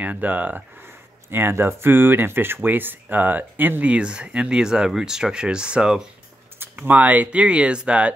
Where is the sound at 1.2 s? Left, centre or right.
Right.